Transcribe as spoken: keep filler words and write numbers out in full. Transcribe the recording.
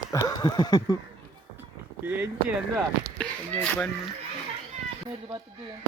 ಎಂಚಿನ.